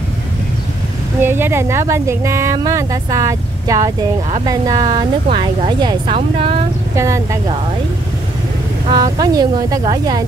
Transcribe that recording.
Nhiều gia đình ở bên Việt Nam á, người ta chờ tiền ở bên nước ngoài gửi về sống đó, cho nên người ta gửi. Có nhiều người người ta gửi về.